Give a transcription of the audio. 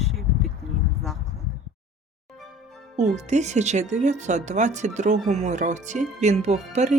Питні заклади. У 1922 році він був.